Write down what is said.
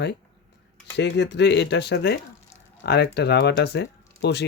হয়, সেই ক্ষেত্রে এটার সাথে আর একটা রাবাট আছে।